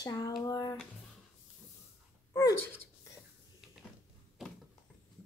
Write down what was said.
Shower.